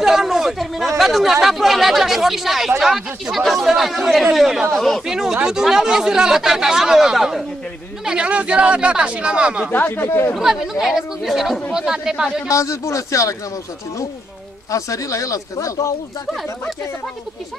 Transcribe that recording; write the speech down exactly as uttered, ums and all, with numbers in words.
La noi. Dar dumneata pune legea și ordinea aici. Păi nu, tu dumnealui era la tata și la mama. Dumnealui era la tata și la mama. Nu, nu mi-ai răspuns, te rog frumos, la întrebare. Am zis bună seara când am auzit, nu? Am sărit la el, la scandal. Bă, se poate cu.